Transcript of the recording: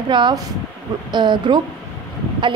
Paragraph group.